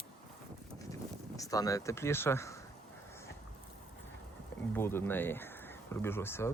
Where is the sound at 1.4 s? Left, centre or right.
Centre.